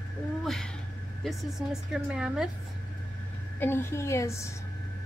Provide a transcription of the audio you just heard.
Ooh, this is Mr. Mammoth, and he is